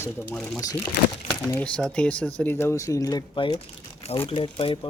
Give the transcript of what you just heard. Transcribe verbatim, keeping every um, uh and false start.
છે તમારું મશીન. અને એ સાથે એસેસરીઝ આવશે, inlet pipe, outlet pipe.